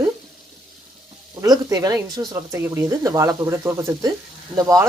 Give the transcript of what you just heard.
உடலுக்கு தேவையான இன்சுலின் சுரக்க செய்யக்கூடியது இந்த வாழைப்பூ கூட துவர்ப்பு சத்து. இந்த வாழை.